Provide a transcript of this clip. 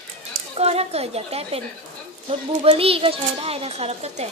ก็ถ้าเกิดอยากได้เป็น รสบลูเบอร์รี่ก็ใช้ได้นะคะ แล้วก็แต่